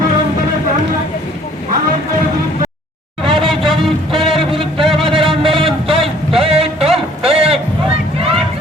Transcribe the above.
জমি উচ্ছেদের বিরুদ্ধে আমাদের আন্দোলন চলছে, চলবে।